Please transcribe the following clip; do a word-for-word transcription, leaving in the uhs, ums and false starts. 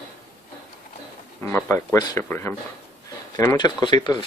Un mapa de Equestria, por ejemplo. Tiene muchas cositas.